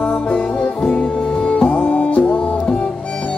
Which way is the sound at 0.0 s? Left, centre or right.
Left.